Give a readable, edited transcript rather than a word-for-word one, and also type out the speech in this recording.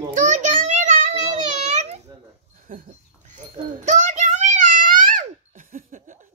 ตูยังไม่ล้างเลยเห็น ตูยังไม่ล้าง